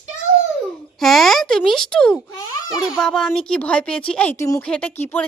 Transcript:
হ্যাঁ, তুই মিষ্টু? ওরে বাবা, আমি কি ভয় পেয়েছি। এই তুই মুখে এটা কি পরে?